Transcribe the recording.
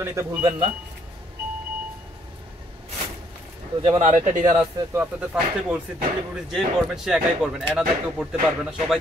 নিতে ভুলবেন না। তো যেমন আরেকটা ডিজাইন আছে, তো আপনাদের ফার্স্টে বলছি দিল্লি বুটিক্স যে পরবেন সে একাই পরবেন, এনাদার কেউ পড়তে পারবে না, সবাই।